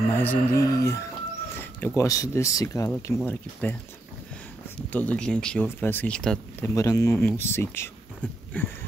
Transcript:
Mais um dia. Eu gosto desse galo que mora aqui perto. Todo dia a gente ouve, parece que a gente tá até morando num sítio.